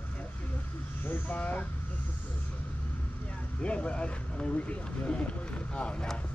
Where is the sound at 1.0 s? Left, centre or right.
Left.